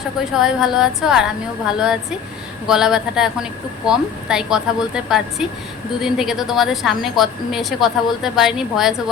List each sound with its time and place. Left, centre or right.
0.3 s a woman's voice: centre